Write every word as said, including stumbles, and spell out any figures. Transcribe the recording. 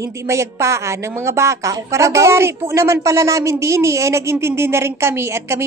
Hindi mayagpaan ng mga baka o karabaw. Pagkayari po naman pala namin dini ay nag-intindi na rin kami at kami.